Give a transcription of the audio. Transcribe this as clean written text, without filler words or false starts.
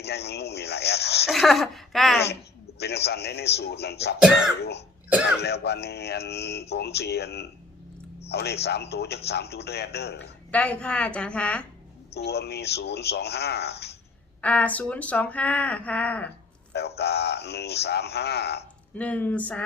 ใหญ่แมงมุมนี่ล่ะแอด ค่ะ เป็นจังซั่นในสูตรนั่นสับซ้อนอยู่อันแล้ววันนี้อันผมสิอันเอาเลขสามตัวจากสามจุดเด้อแอดเด้อ ได้ค่ะอาจารย์คะ ตัวมี025 025ค่ะ แล้วก็135 1 3